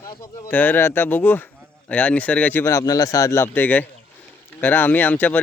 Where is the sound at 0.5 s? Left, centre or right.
Left.